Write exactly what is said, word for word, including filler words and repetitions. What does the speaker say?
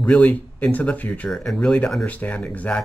really into the future and really to understand exactly.